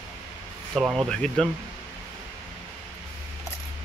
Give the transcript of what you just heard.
طبعا واضح جدا.